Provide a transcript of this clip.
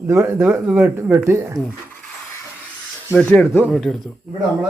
ഇത് വെട്ടിയെടുത്തു. വെട്ടിയെടുത്തു. ഇവിടെ നമ്മൾ.